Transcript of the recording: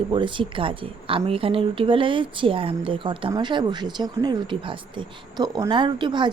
পড়েছি কাজে। আমি এখানে রুটি বেলে দিচ্ছি আর আমাদের কর্তামশাই বসেছে ওখানে রুটি ভাজতে। তো ওনার রুটি ভাজা।